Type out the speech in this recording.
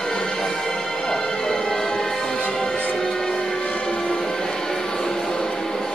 No, non è male, come si.